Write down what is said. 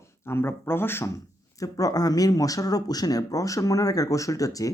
আমরা প্রহসন। তো মীর মশাররফ হোসেনের প্রহসন মনে রাখার কৌশলটি হচ্ছে।